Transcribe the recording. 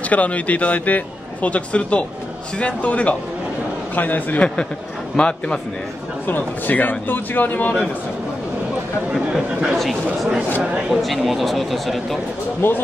力を抜いていただいて装着すると、自然と腕が回内するように回ってますね。そうなんです。自然と内側に回るんですよ。こっちに行きますね。こっちに戻そうとすると。戻